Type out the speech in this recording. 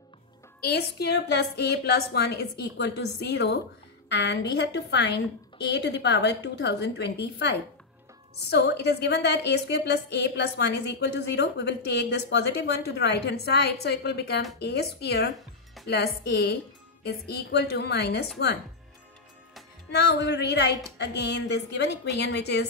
A square plus a plus 1 is equal to 0, and we have to find a to the power 2025. So it is given that a square plus a plus 1 is equal to 0. We will take this positive 1 to the right hand side, so it will become a square plus a is equal to minus 1. Now we will rewrite again this given equation, which is